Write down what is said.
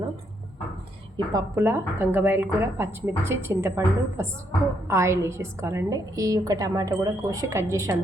ఈ పప్పుల గంగబాయల కూర, పచ్చిమిర్చి, చింతపండు, పసుపు, ఆయిల్ వేసేసుకోవాలండి. ఈ యొక్క టమాటా కూడా కోసి కట్ చేసి.